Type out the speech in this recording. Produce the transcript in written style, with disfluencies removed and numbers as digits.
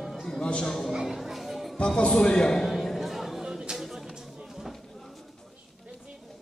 Masha Allah. Papa Soleya.